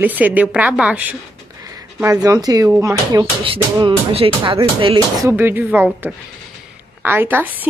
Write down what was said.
Ele cedeu pra baixo. Mas ontem o Marquinhos Peixe deu uma ajeitada, ele subiu de volta. Aí tá assim.